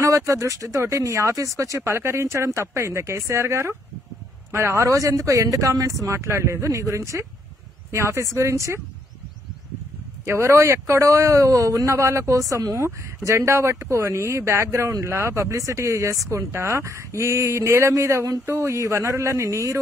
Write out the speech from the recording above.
మానవత్వ దృష్టితోటి నీ ఆఫీస్కి వచ్చి పలకరించడం తప్పైందా కేసీఆర్ గారు? మరి ఆ రోజు ఎందుకో ఎండ్ కామెంట్స్ మాట్లాడలేదు నీ గురించి, నీ ఆఫీస్ గురించి? ఎవరో ఎక్కడో ఉన్న వాళ్ళ కోసము జెండా పట్టుకొని బ్యాక్గ్రౌండ్ లా పబ్లిసిటీ చేసుకుంటా ఈ నేల మీద ఉంటూ ఈ వనరులని నీరు.